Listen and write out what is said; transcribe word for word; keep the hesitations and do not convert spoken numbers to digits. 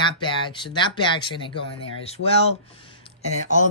That bag. So that bag's gonna go in there as well. And then all